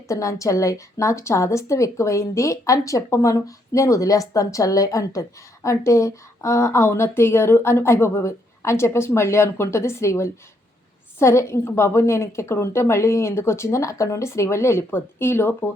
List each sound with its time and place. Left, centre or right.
0.1 s a woman's voice: left